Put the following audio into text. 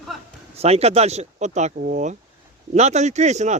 Санька дальше. Отак, о. Натан, відкрийся, Натан.